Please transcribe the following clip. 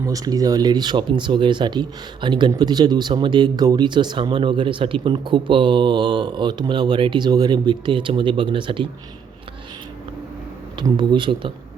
Mostly ladies shoppings वगैरेसाठी आणि गणपतीच्या दिवसामध्ये गौरीचं सामान वगैरेसाठी पण खूप तुम्हाला व्हरायटीज वगैरे भेटते याच्यामध्ये बघण्यासाठी. तुम्ही बघू शकता.